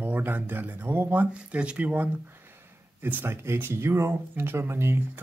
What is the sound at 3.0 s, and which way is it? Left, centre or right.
Speech, right.